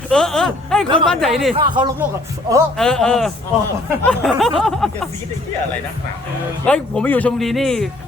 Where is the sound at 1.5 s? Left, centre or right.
Centre.